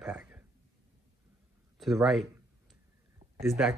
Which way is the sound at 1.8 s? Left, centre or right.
Centre.